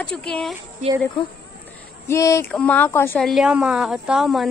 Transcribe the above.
आ चुके हैं। ये देखो, ये एक माँ कौशल्या माता।